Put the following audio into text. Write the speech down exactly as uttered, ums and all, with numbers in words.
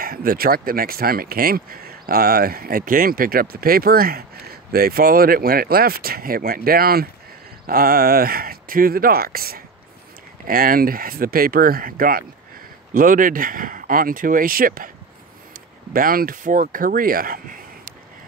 The truck, the next time it came, uh, it came, picked up the paper. They followed it when it left. It went down uh, to the docks, and the paper got loaded onto a ship bound for Korea.